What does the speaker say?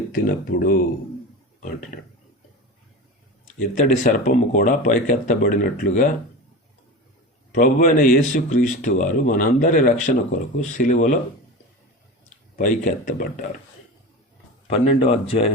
ఎత్తినప్పుడు అంటున్నాడు. ఇత్తడి సర్పము కూడా పైకెత్తబడినట్లుగా ప్రభు అయిన యేసుక్రీస్తు వారు మనందరి రక్షణ కొరకు సిలువలో పైకెత్తబడ్డారు. 12వ అధ్యాయం.